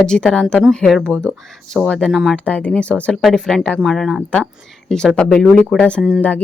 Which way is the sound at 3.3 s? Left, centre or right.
Centre.